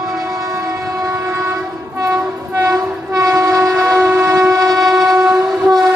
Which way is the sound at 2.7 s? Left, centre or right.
Right.